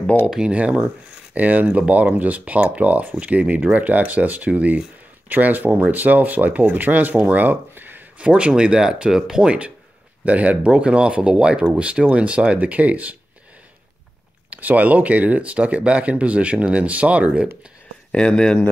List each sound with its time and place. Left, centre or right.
0.4 s speech: centre
8.3 s speech: centre
14.5 s speech: right
18.1 s speech: centre